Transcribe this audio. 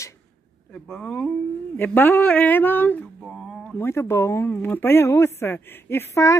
É bom. É bom, é bom. Muito bom. Muito bom. Montanha russa. E fácil.